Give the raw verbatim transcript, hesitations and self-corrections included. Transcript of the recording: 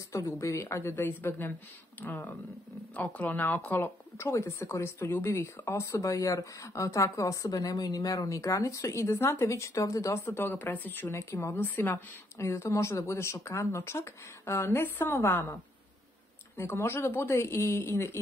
Koristoljubivi, ajde da izbegnem um, okolo naokolo. Čuvajte se koristoljubivih osoba, jer uh, takve osobe nemaju ni meru ni granicu i da znate, vi ćete ovde dosta toga preseći u nekim odnosima i da to može da bude šokantno, čak uh, ne samo vama, nego može da bude i, i,